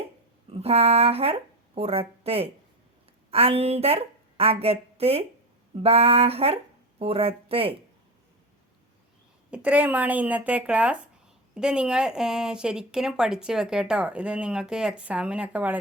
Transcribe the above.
ബാഹർ പുറത്ത്. അന്തർ അകത്ത്, ബാഹർ പുറത്ത്. ഇത്രയുമാണ് ഇന്നത്തെ ക്ലാസ്. ഇത് നിങ്ങൾ ശരിക്കും പഠിച്ചു വെക്കേട്ടോ. ഇത് നിങ്ങൾക്ക് എക്സാമിനൊക്കെ വളരെ.